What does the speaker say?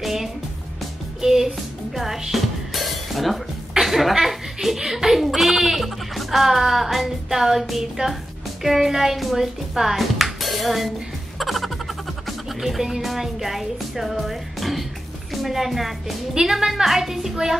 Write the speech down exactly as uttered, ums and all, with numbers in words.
Is blush. Ano? Para? Hindi! Ah, uh, ano tawag dito? Careline Multipad. Yun. Nakikita niyo naman, guys. So, simulan natin. Hindi naman maarte si Kuya.